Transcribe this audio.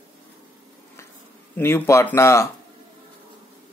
New Patna.